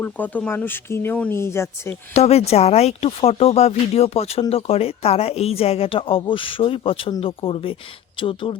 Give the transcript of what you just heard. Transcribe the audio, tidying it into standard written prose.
কত মানুষ কিনেও নিয়ে যাচ্ছে। তবে যারা একটু ফটো বা ভিডিও পছন্দ করে তারা এই জায়গাটা অবশ্যই পছন্দ করবে।